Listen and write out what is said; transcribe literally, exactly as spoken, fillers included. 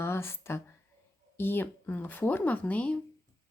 І форма в неї.